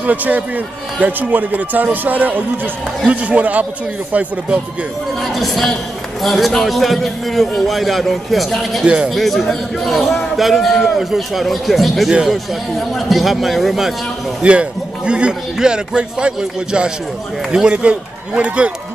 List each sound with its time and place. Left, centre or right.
0.0 s a man's voice: right
1.3 s a man's voice: right
5.2 s a man's voice: centre
8.8 s a man's voice: centre
9.1 s a man's voice: centre
14.4 s a man's voice: centre